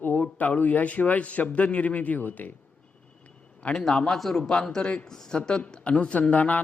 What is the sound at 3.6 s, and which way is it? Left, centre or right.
Speech, left.